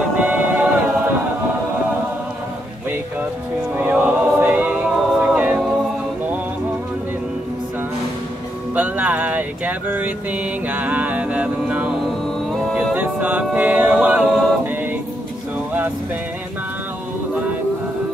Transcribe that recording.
Day is done. And wake up to your face against the morning sun. But like everything I've ever known, you disappear one day. So I spend my whole life.